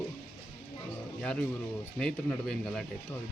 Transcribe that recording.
ಯಾರು ಇವರು ಸ್ನೇಹಿತರ ನಡುವೆ ಏನು ಗಲಾಟೆ ಇತ್ತು.